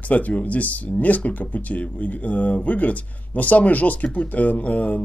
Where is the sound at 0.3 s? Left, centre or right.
Left.